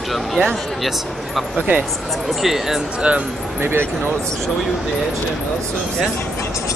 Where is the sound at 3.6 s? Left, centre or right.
Right.